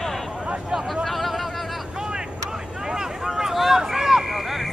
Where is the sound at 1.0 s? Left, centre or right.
Centre.